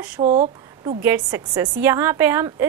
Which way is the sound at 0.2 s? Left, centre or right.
Right.